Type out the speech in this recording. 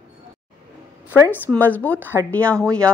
friends, मजबूत हड्डियां हो या